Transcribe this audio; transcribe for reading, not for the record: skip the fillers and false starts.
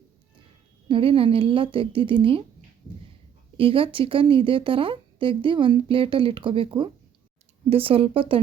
ನೋಡಿ, ನಾನೆಲ್ಲ ತೆಗ್ದಿದ್ದೀನಿ. ಈಗ ಚಿಕನ್ ಇದೇ ಥರ ತೆಗ್ದು ಒಂದು ಪ್ಲೇಟಲ್ಲಿ ಇಟ್ಕೋಬೇಕು. ಇದು ಸ್ವಲ್ಪ.